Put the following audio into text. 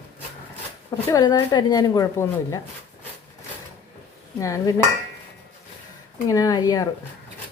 കുറച്ച് വലുതായിട്ട് അരിഞ്ഞാലും കുഴപ്പമൊന്നുമില്ല. ഞാൻ പിന്നെ ഇങ്ങനെ അരിയാറ്.